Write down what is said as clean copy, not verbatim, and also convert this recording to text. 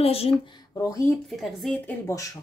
كولاجين رهيب في تغذية البشرة.